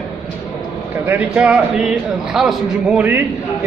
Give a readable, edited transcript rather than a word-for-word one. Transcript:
كذلك للحرس الجمهوري.